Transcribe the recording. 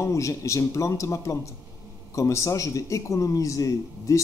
Où j'implante ma plante. Comme ça, je vais économiser des